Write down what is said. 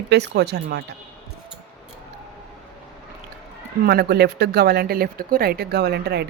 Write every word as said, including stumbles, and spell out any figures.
తిప్పేసుకోవచ్చు అనమాట. మనకు లెఫ్ట్కి కావాలంటే లెఫ్ట్కు, రైట్కి కావాలంటే రైట్.